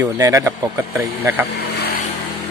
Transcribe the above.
อยู่ในระดับปกตินะครับ